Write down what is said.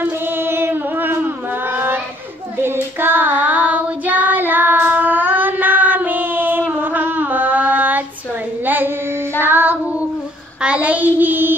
मोहम्मद दिल का उजाला, नामे मोहम्मद सल्लल्लाहु अलैहि।